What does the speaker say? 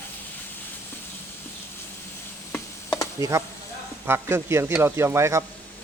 นี่ครับ ผักเครื่องเคียงที่เราเตรียมไว้ครับ